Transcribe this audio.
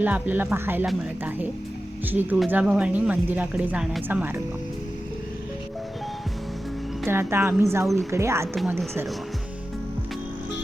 आपल्याला पाहायला मिळत आहे श्री तुळजाभवानी मंदिराकडे जाण्याचा मार्ग. तर आता आम्ही जाऊ इकडे आतमध्ये सर्व.